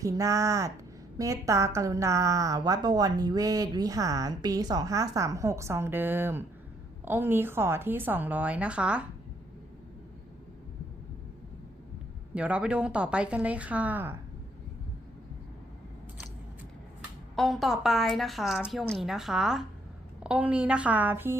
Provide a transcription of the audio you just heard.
พินาศเมตตากรุณา วัดบวรนิเวศวิหารปี 2536 ซองเดิม องค์นี้ขอที่ 200 นะคะ เดี๋ยวเราไปดูองค์ต่อไปกันเลยค่ะ องค์ต่อไปนะคะพี่องค์นี้นะคะ องค์นี้นะคะพี่